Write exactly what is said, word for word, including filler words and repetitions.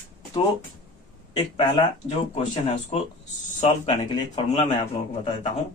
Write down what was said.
तो एक पहला जो क्वेश्चन है उसको सॉल्व करने के लिए एक फॉर्मूला मैं आप लोगों को बता देता हूं।